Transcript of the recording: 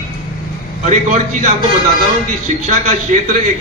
और एक और चीज आपको बताता हूं कि शिक्षा का क्षेत्र एक